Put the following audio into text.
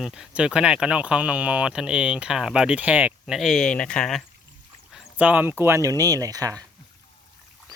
ส่วนคนนั้นก็น้องของน้องมอสนั่นเองค่ะ บ่าวดีแท็กนั่นเองนะคะ จอมกวนอยู่นี่เลยค่ะ